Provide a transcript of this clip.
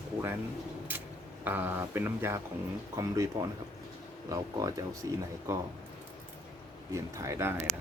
Coolant เป็นน้ำยาของคอมโดยเฉพาะนะครับ เราก็จะเอาสีไหนก็ เปลี่ยนถ่ายได้นะ